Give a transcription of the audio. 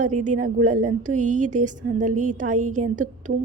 ಹರಿದಿನಗಳಲ್ಲಂತೂ ಈ ದೇವಸ್ಥಾನದಲ್ಲಿ ತಾಯಿಗೆ ಅಂತೂ.